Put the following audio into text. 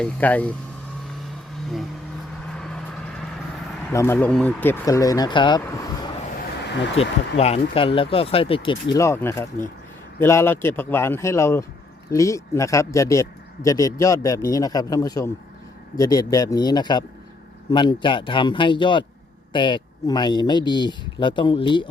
ไก่ นี่ เรามาลงมือเก็บกันเลยนะครับ มาเก็บผักหวานกันแล้วก็ค่อยไปเก็บอีลอกนะครับนี่ เวลาเราเก็บผักหวานให้เราลินะครับ อย่าเด็ดยอดแบบนี้นะครับท่านผู้ชม อย่าเด็ดแบบนี้นะครับ มันจะทำให้ยอดแตกใหม่ไม่ดี เราต้องลิ